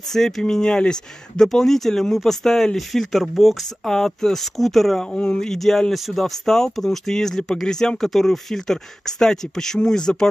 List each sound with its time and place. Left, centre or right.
0.1 s speech: centre
3.9 s speech: centre
5.1 s speech: left
5.4 s speech: centre